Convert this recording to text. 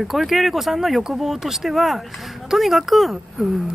小池百合子さんの欲望としては、とにかく。